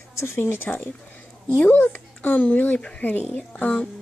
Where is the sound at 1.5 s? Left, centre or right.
Left.